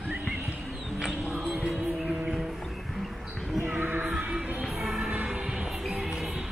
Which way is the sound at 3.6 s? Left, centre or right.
Right.